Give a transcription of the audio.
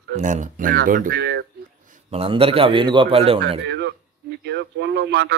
నాన్న నన్ను డోంట్, మనందరికీ ఆ వేణుగోపాలుడే ఉన్నాడు. ఏదో మీకు ఏదో ఫోన్లో.